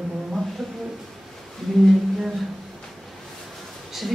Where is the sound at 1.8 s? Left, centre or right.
Centre.